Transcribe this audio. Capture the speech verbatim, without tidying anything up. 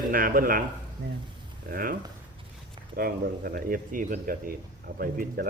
หน้าเบิ้ลหลัง แม่น เอา ลองเบิ่งสนะ FC เพิ่นก็สิเอาไปพิจาร